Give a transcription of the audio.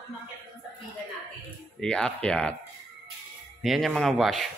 Umakyat dun sa pila natin. Iakyat. Yan yung mga wash.